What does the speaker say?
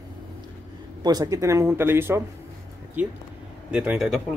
Pues aquí tenemos un televisor aquí de 32 pulgadas.